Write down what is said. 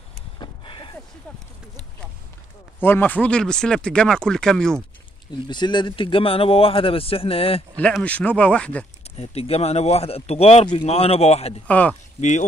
هو المفروض البسله بتتجمع كل كام يوم؟ البسله دي بتتجمع نوبه واحدة، بس إحنا إيه؟ لا مش نوبه واحدة. هي بتتجمع نوبه واحدة، التجار بيجمعوها نوبه واحدة. آه. بيقوم.